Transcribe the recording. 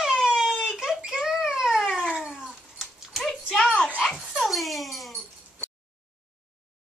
Good girl. Good job. Excellent.